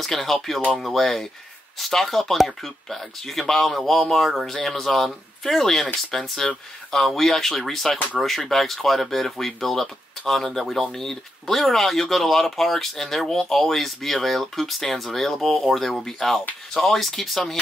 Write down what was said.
It's going to help you along the way. Stock up on your poop bags. You can buy them at Walmart or Amazon, fairly inexpensive. We actually recycle grocery bags quite a bit if we build up a ton that we don't need. Believe it or not, you'll go to a lot of parks and there won't always be poop stands available, or they will be out. So always keep some